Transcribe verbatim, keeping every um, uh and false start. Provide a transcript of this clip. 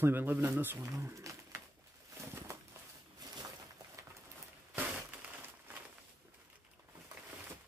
Been living in this one though.